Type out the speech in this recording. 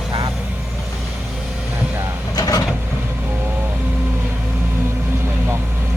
ชาร์ป น่าจะ โอ้ สวยกล้อง